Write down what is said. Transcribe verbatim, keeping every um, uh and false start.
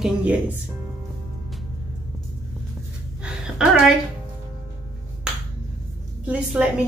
Years. All right, please let me